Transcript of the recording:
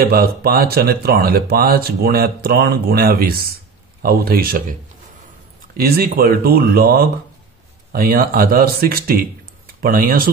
ભાગ 5 અને 3, એટલે 5 ગુણ્યા 3 ગુણ્યા 20 આવું થઈ શકે. Is equal to log, અહીંયા આધાર 60, પણ અહીંયા શું?